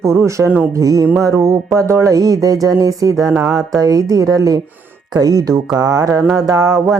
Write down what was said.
ಪುರುಷನು ಭೀಮರೂಪದೊಳೈದೆ ಜನಿಸಿದನಾತೈದಿರಲಿ ಕೈದು ಕಾರಣದಾವನ.